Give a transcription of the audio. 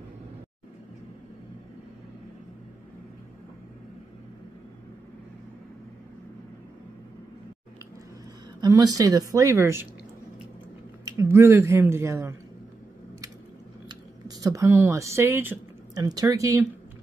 I must say the flavors really came together. It's the Panola sage and turkey.